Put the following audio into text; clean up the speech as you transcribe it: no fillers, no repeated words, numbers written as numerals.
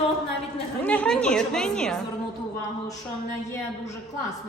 Навіть не гранітний, хочу вас ні. звернути увагу, що не є дуже класно.